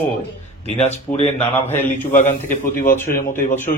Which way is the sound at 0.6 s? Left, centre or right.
Left.